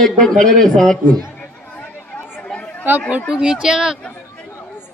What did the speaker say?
एक दो खड़े रहे साथ में। का फोटो खींचेगा?